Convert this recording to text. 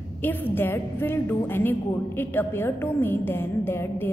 If that will do any good. It appeared to me then that